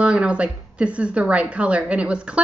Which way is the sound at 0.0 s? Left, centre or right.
Centre.